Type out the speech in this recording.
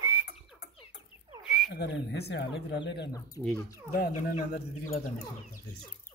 اگر ان حصے حالت رلے رہنا، جی جی۔ 10 دناں نے اندر تتری ودھنا شروع کر دیسی۔